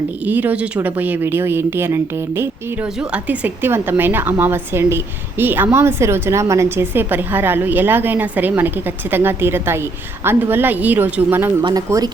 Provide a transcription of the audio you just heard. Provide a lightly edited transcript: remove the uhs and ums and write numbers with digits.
ఈరోజు చూడబోయే వీడియో ఏంటి అని అంటే అండి, ఈరోజు అతి శక్తివంతమైన అమావాస్య అండి. ఈ అమావాస్య రోజున మనం చేసే పరిహారాలు ఎలాగైనా సరే మనకి ఖచ్చితంగా తీరతాయి. అందువల్ల ఈరోజు మనం మన కోరిక